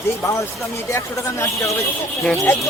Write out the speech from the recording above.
এই বাংলাদেশে আমি এটা 100 টাকা, আমি 80 টাকা পাইছি। একদম।